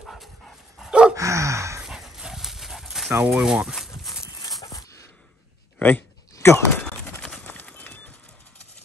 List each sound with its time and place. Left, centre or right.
0.0 s dog: centre
1.1 s gasp: right
1.8 s dog: centre
3.3 s speech: centre
4.4 s dog: left
5.8 s speech: left
7.4 s clip-clop: left